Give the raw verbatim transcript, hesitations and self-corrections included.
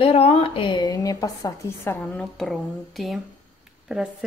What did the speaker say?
E i miei passati saranno pronti per essere.